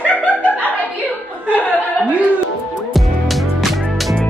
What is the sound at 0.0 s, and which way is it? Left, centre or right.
Chuckle, left.